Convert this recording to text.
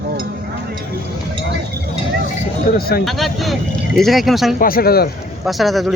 70 सांग. याची काय किंमत सांगितली? 65,000. 65,000 जोडी.